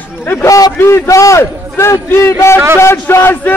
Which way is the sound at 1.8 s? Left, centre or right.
Left.